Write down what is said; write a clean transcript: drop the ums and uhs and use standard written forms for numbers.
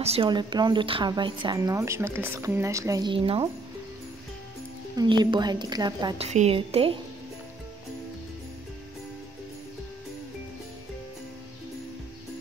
Sur le plan de travail تاعنا باش ما تلصقناش العجينة. نجيبو هذيك la pâte feuilletée.